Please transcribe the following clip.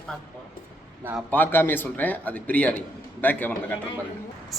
நான் பார்க்காமே சொல்கிறேன், அது பிரியாணி. பேக் கேமராவில் காட்டுறேன் பாருங்க.